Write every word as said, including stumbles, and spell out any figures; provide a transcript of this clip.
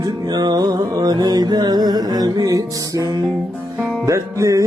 Dünya neylemişsin? Dertli.